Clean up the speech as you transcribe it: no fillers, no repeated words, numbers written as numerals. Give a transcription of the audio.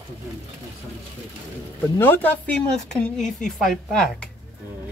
But note that females can easily fight back.